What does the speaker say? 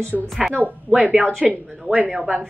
蔬菜。那我也不要劝你们了，我也没有办法。